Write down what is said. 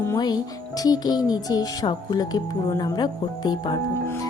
সময়ে ঠিক এই নিজের শখগুলোকে পূরণ আমরা করতেই পারবো।